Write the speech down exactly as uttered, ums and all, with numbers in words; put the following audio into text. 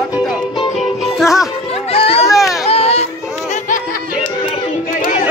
Ah.